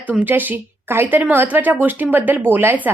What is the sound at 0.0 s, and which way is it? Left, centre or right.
A woman's voice, centre.